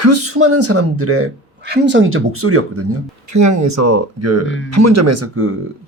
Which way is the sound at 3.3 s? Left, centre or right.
Right.